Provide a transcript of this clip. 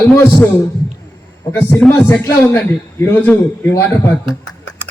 Almost ఒక cinema set లా ఉందండి ఈరోజు ఈ వాటర్ పార్క్.